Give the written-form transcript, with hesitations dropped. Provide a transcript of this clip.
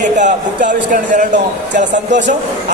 యొక్క బుక్ ఆవిష్కరణ జరగడం చాలా సంతోషం.